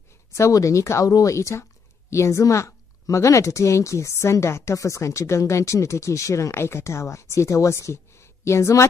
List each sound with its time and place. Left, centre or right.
0.3 s speech: left